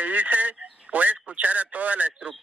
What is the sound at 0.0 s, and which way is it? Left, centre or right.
Speech, right.